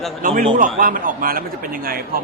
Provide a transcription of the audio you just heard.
เราไม่รู้หรอกว่ามันออกมาแล้วมันจะเป็นยังไงพอ